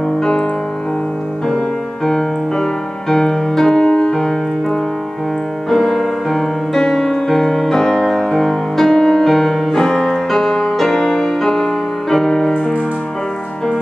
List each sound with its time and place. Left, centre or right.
0.2 s music: centre
2.0 s music: centre
3.8 s piano: left
4.1 s piano: centre
5.7 s music: centre